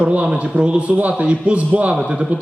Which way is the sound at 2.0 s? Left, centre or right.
Centre.